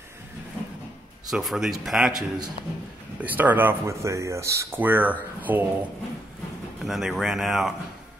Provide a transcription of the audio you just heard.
So for these patches, they started off with a square hole, and then they ran out.